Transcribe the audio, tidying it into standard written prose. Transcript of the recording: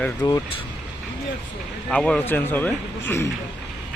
Root আবারও change হবে।